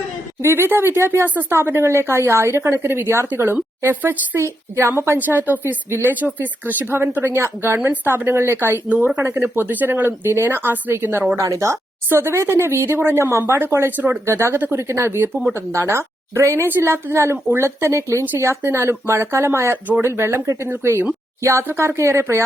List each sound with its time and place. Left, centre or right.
0.4 s speech: right
4.8 s speech: right
11.3 s speech: right
14.3 s speech: right
16.6 s speech: right